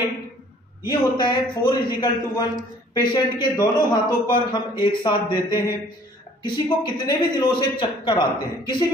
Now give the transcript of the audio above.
ये होता है 4 = 1। पेशेंट के दोनों हाथों पर हम एक साथ देते हैं। किसी को कितने भी दिनों से चक्कर आते हैं, किसी भी।